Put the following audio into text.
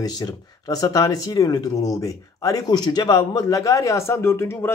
Kardeşlerim. Rasathanesiyle ünlüdür Uluğ Bey. Ali Kuşçu cevabımız Lagari Hasan 4. Murat.